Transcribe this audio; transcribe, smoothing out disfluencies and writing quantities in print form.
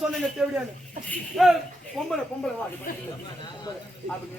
சொன்னீங்க தேவடியான்னு. ஏய், பொம்பளை பொம்பளை வா. பொம்பளை. அப்படி.